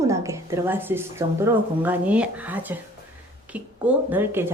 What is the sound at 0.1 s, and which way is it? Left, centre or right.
Speech, centre.